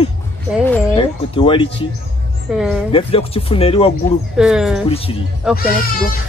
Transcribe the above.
Tewali ki. Naye tujja kukifuna eri waggulu. Kuli kiri. Okay, let's go.